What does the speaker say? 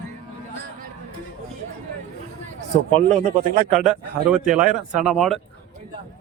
So பல்லு வந்து பார்த்தீங்கன்னா கடை 67,000 சன மாடு.